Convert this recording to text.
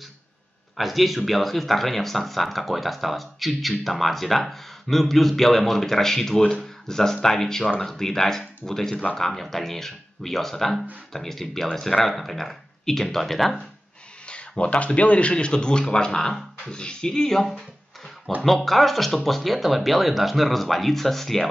А здесь у белых и вторжение в сан-сан какое-то осталось. Чуть-чуть тамадзи, да? Ну и плюс белые, может быть, рассчитывают заставить черных доедать вот эти два камня в дальнейшем. В йоса, да? Там если белые сыграют, например, и кентоби, да? Вот, так что белые решили, что двушка важна, защитили ее. Вот, но кажется, что после этого белые должны развалиться слева.